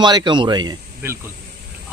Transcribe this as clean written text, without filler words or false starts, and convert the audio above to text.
हमारे कम हो रहे हैं। बिल्कुल।